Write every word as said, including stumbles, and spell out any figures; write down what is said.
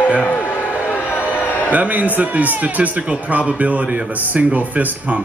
Yeah. That means that the statistical probability of a single fist pump